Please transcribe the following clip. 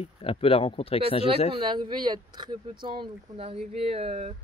Un peu la rencontre avec Saint-Joseph. C'est vrai qu'on est arrivé il y a très peu de temps, donc on est arrivé.